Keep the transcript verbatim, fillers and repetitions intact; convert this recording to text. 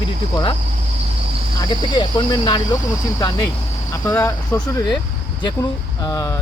ভিডিওটি করা। আগে থেকে অ্যাপয়েন্টমেন্ট না নিলেও কোনো চিন্তা নেই, আপনারা সশরীরে যে কোনো।